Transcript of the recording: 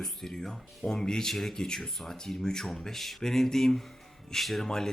Gösteriyor. 11'i çeyrek geçiyor saat 23.15. Ben evdeyim. İşlerimi hallettim.